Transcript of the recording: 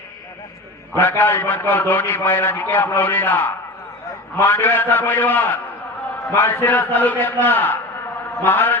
प्रकाश बनकर दोन्ही पायला निकॅप लावलेला मांडव्याचा पैलवान, माळशिरस तालुक्यातला महाराष्ट्र.